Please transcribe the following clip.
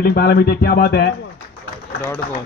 पाहायला मिळते, क्या बात आहे. Dot ball.